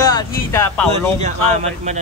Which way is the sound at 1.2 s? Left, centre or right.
Centre.